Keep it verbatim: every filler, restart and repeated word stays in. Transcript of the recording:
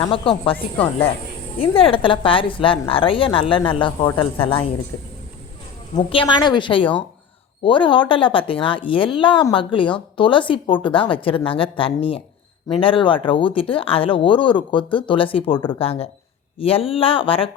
நமக்கும் பசிக்கும்ல. இந்த இடத்துல பாரிஸில் நிறைய நல்ல நல்ல ஹோட்டல்ஸ் எல்லாம் இருக்குது. முக்கியமான விஷயம், ஒரு ஹோட்டலில் பார்த்திங்கன்னா எல்லா மக்லேயும் துளசி போட்டு தான் வச்சுருந்தாங்க. தண்ணியை மினரல் வாட்டரை ஊற்றிட்டு அதில் ஒரு ஒரு கொத்து துளசி போட்டிருக்காங்க. எல்லா வர.